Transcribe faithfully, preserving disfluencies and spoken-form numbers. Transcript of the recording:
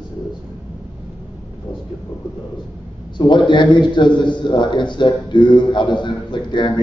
Is. I'll skip over those. So what damage does this uh, insect do? How does it inflict damage?